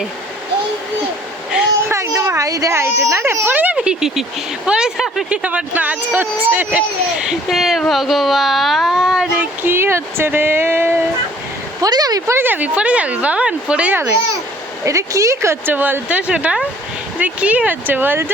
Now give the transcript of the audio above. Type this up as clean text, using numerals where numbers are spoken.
একদম হাইটে হাইটে, না রে পড়ে যাবি, পড়ে যাবি, আবার নাচ হচ্ছে। এ ভগবান, এ কি হচ্ছে রে? পড়ে যাবি, পড়ে যাবি, পড়ে যাবি বাবান, পড়ে যাবে। এটা কি করছো বলতো সোনা? এটা কি হচ্ছে বলতো?